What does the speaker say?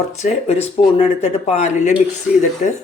കുറച്ച് ഒരു സ്പൂൺ എടുത്തിട്ട് പാലിൽ മിക്സ് ചെയ്തിട്ട്.